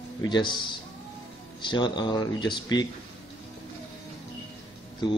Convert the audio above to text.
We just shout or we just speak to.